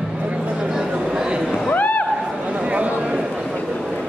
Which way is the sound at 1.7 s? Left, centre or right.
Left.